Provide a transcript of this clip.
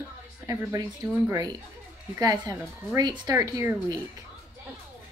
Everybody's doing great. You guys have a great start to your week.